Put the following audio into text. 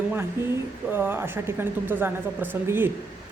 जेव्हाही अशा ठिकाणी तुमचा जाण्याचा प्रसंग येईल.